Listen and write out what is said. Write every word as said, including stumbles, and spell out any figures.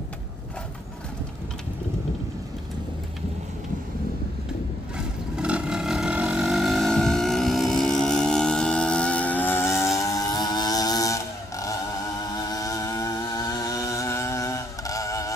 (no speech)